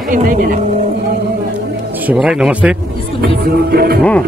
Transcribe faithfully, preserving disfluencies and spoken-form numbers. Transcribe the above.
शिवराई नमस्ते।